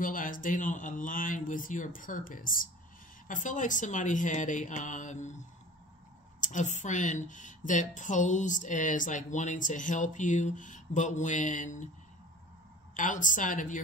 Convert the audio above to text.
Realize they don't align with your purpose. I feel like somebody had a friend that posed as like wanting to help you, but when outside of your